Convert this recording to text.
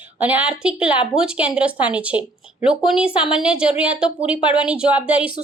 અને આર્થિક લાભો જ કેન્દ્ર સ્થાને છે. લોકોની સામાન્ય જરૂરિયાતો પૂરી પાડવાની જવાબદારી.